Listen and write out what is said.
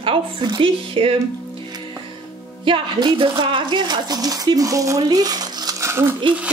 Auch für dich, ja, liebe Waage, also die Symbolik. Und ich